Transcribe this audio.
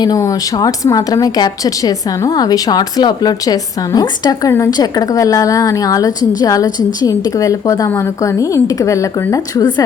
నేను షార్ట్స్ మాత్రమే క్యాప్చర్ చేశాను, అవి షార్ట్స్లో అప్లోడ్ చేస్తాను. నెక్స్ట్ అక్కడ నుంచి ఎక్కడికి వెళ్ళాలా అని ఆలోచించి ఆలోచించి ఇంటికి వెళ్ళిపోదాం అనుకొని ఇంటికి వెళ్ళకుండా చూసారు.